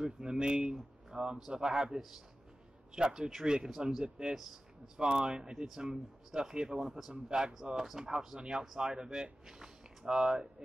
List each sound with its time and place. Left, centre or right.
0.0 s a man's voice: right
7.7 s a man's voice: centre